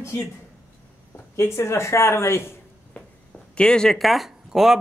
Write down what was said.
O que que vocês acharam aí? QGK Cobra.